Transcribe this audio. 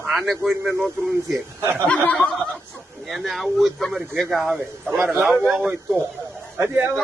આને કોઈને મેં નોતરું નથી. એને આવવું હોય તો તમારી ભેગા આવે, તમારે લાવવા હોય તો. હજી.